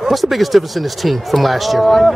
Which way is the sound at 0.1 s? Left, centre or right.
Centre.